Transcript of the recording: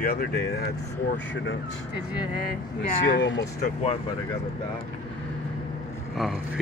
The other day I had 4 Chinooks. Did you? Hey? The seal almost took one, but I got it back. Oh.